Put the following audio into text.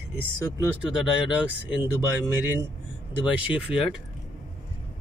It's so close to the Diodocks in Dubai Marine, Dubai Shipyard.